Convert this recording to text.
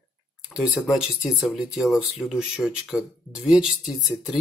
То есть одна частица влетела в слюду счетчика, две частицы, три.